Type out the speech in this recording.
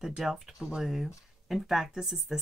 The Delft Blue. In fact, this is the